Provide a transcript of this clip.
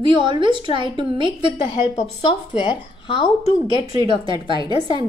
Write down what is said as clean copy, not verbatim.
We always try to make with the help of software how to get rid of that virus, and